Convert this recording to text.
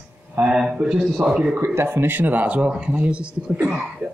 But just to sort of give a quick definition of that as well, can I use this to click on? Yeah.